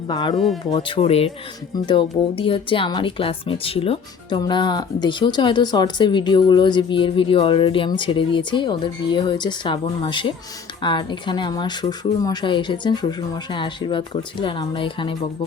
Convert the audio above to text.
12 বছরের। তো বৌদি হচ্ছে আমারই ক্লাসমেট ছিল। তোমরা দেখেওছো হয়তো শর্টসে ভিডিওগুলো, যে বিয়ের ভিডিও অলরেডি আমি ছেড়ে দিয়েছি। ওদের বিয়ে হয়েছে শ্রাবণ মাসে। আর এখানে আমার শ্বশুর মশাই এসেছেন, শ্বশুর মশাই আশীর্বাদ করছিল, আর আমরা এখানে বকবক।